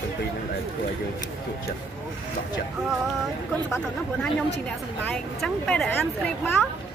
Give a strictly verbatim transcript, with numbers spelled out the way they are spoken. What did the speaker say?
ទាំងពីរហ្នឹងដែលធ្វើឲ្យយើងជក់ចិត្តដក់ចិត្ត? អឺគុណសម្បត្តិត្រង់ហ្នឹងព្រោះថាខ្ញុំជាអ្នកសម្ដែងអញ្ចឹងពេលដែលអាន script មក។